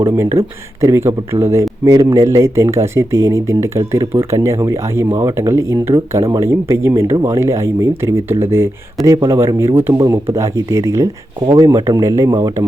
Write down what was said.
என்று தெரிவிக்கப்பட்டுள்ளது. மேலும் நெல்லை, தென்காசி, தேனி, திண்டுக்கல், திருப்பூர், கன்னியாகுமரி ஆகிய மாவட்டங்களில் இன்று கனமழையும் பெய்யும் என்று வானிலை ஆய்வு மையம் தெரிவித்துள்ளது. அதேபோல வரும் 29, 30 ஆகிய தேதிகளில் கோவை மற்றும் நெல்லை மாவட்ட.